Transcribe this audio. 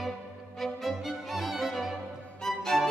(no speech)